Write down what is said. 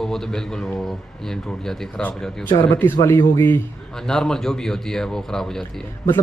वो तो बिल्कुल वो ये टूट जाती है, ख़राब हो जाती है। 432 वाली हो गई। हाँ, नॉर्मल जो भी होती है वो ख़राब हो जाती है। मतलब।